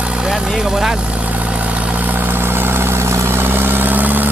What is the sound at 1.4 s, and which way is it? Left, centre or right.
Vehicle, centre.